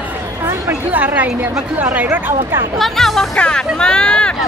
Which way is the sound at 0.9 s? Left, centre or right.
Right.